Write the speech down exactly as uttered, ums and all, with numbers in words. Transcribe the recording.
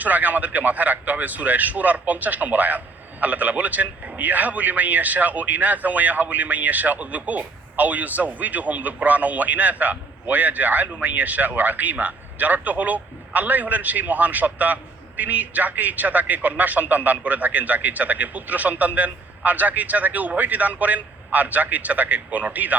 আগে আমাদেরকে মাথায় রাখতে হবে সূরা শূরার পঞ্চাশ নম্বর আয়াত। আল্লাহ তাআলা বলেছেন, ইয়াহাবু লিমান ইয়াশাউ ইনাসা ওয়া ইয়াহাবু লিমান ইয়াশাউ যুকুর আও ইউযাউযিজুহুম যুকরানা ওয়া ইনাসা ওয়া ইয়াজআলু মান ইয়াশাউ আকিমা। যার অর্থ হলো, আল্লাহই হলেন সেই মহান সত্তা, তিনি যাকে ইচ্ছা তাকে কন্যা সন্তান দান করে থাকেন, যাকে ইচ্ছা তাকে পুত্র সন্তান দেন, আর যাকে ইচ্ছা তাকে উভয়টি দান করেন, আর যাকে ইচ্ছা তাকে কোনোটি দান।